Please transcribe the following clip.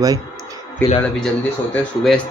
भाई। फिलहाल अभी जल्दी सोते हैं, सुबह।